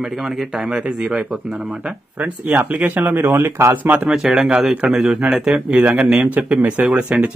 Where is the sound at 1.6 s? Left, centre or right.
Right.